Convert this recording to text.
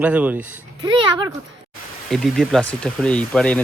ক্লাসে পড়িস? থ্রি। আবার কথা। এদিক দিয়ে প্লাস্টিকটা খুলে এই পারে এনে।